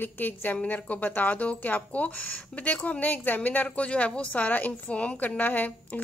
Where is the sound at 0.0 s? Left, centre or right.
Left.